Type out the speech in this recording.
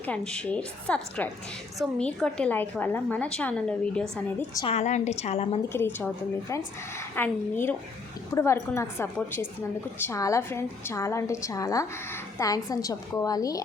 And share, subscribe. So మీరు కొట్టే like వల్ల మన ఛానల్లో వీడియోస్ అనేది చాలా అంటే చాలా మందికి రీచ్ అవుతుంది ఫ్రెండ్స్. అండ్ మీరు ఇప్పుడు వరకు నాకు సపోర్ట్ చేస్తున్నందుకు చాలా ఫ్రెండ్స్, చాలా అంటే చాలా thanks అని చెప్పుకోవాలి.